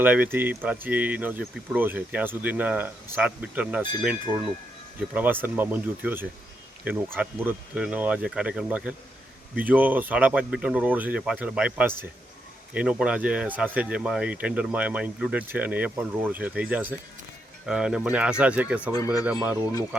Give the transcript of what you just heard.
હાઈવેથી પ્રાચીનો જે પીપળો છે ત્યાં સુધીના 7 મીટરના સિમેન્ટ રોડનું જે પ્રવાસનમાં મંજૂર થયો છે તેનું ખાતમુહૂર્તનો આજે કાર્યક્રમ રાખેલ. બીજો 5.5 મીટરનો રોડ છે જે પાછળ બાયપાસ છે, એનો પણ આજે સાથે જ એમાં એ ટેન્ડરમાં એમાં ઇન્ક્લુડેડ છે અને એ પણ રોડ છે થઈ જશે. અને મને આશા છે કે સમય મર્યાદામાં રોડનું કામ.